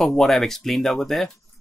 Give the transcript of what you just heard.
Of what I've explained over there.